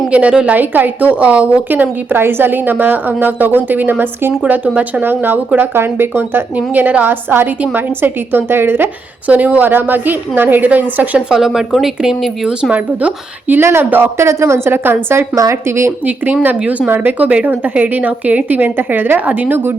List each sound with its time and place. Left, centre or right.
0.1 s speech: right
0.5 s a woman's voice: right
1.7 s a woman's voice: right
6.7 s a woman's voice: right
9.2 s a woman's voice: right
11.3 s speech: centre
12.7 s speech: right
13.6 s speech: right
14.3 s a woman's voice: right
14.7 s a woman's voice: right
15.4 s speech: right
16.0 s a woman's voice: right